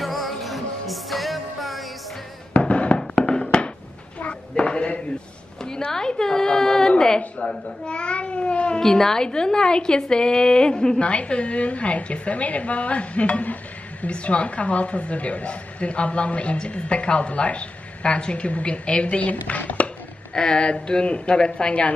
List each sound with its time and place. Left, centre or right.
0.0 s music: centre
2.6 s music: left
4.2 s a sound: left
5.6 s a sound: centre
8.8 s a woman's voice: centre; by 19.9 s left
20.3 s a woman's voice: centre